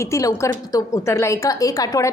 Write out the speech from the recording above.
किती लवकर तो उतरला, एक आठवड्यात.